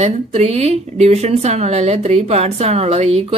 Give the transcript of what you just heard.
അതായത് 3 ഡിവിഷൻസ് ആണുള്ളത്, അല്ലെ 3 പാർട്സ് ആണുള്ളത്. ഈക്വൽ.